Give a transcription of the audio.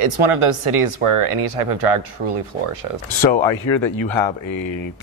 It's one of those cities where any type of drag truly flourishes. So I hear that you have a